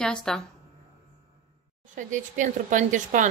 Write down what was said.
Asta. Așa, deci pentru pandișpan.